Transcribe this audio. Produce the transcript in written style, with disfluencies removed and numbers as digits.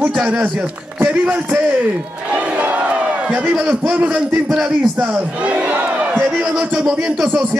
Muchas gracias. ¡Que viva el CE! ¡Que vivan los pueblos antiimperialistas! ¡Que vivan nuestros movimientos sociales!